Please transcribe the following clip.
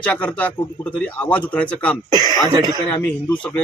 याच्याकरता कुठंतरी आवाज उठवण्याचं काम आज या ठिकाणी आम्ही हिंदू सगळे.